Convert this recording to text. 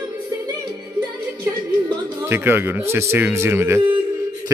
Tekrar görüntü. Ses seviyemiz 20'de.